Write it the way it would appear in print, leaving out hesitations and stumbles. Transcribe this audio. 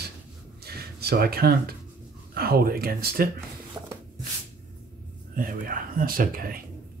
So I can't hold it against it. There we are, that's okay.